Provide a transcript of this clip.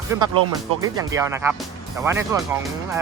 ขึ้นผลักลงเหมือนโฟล์คลิฟต์อย่างเดียวนะครับ แต่ว่าในส่วนของ